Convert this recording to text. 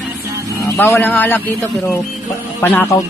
Bawal ang alak dito pero panakaw.